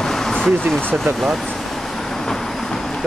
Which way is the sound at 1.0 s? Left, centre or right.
Centre.